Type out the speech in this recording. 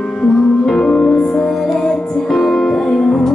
もう忘れちゃったよ。